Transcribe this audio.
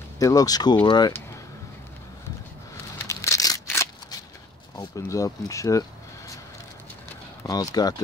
It looks cool, right? Opens up and shit. Oh, it's got